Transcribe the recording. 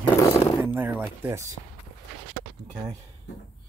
Here, sitting in there like this. Okay.